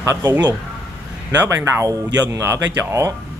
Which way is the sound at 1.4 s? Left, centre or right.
Right.